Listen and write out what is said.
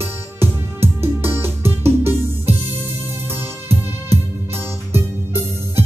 (no speech)